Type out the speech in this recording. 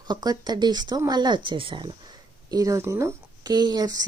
ఒక కొత్త డిష్తో మళ్ళీ వచ్చేసాను. ఈరోజు నేను KFC.